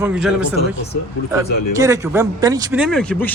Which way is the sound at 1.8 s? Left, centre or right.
Centre.